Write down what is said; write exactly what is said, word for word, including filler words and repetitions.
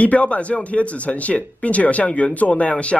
仪表板是用贴纸呈现，并且有像原作那样下。